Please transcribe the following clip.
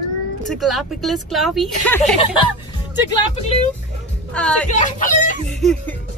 To Galapagos Gloppy. To Glapaglu.